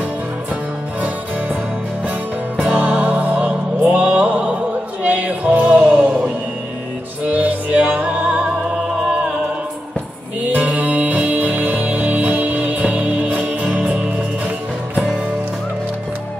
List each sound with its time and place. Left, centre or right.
2.6 s music: right
5.0 s male singing: right
7.4 s music: right
8.6 s music: centre
10.4 s music: right
13.7 s music: centre